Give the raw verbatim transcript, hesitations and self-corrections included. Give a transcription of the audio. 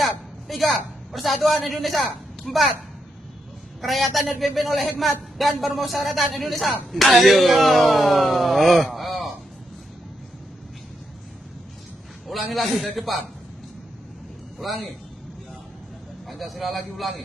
Tiga. Persatuan Indonesia. Empat. Kerakyatan yang dipimpin oleh hikmat dan permusyawaratan Indonesia. Ayo. Ayo. Ulangi lagi dari depan. Ulangi. Pancasila lagi ulangi.